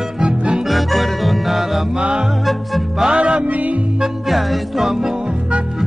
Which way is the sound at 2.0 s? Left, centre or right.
Centre.